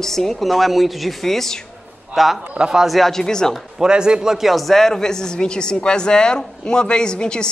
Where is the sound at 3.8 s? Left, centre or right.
Centre.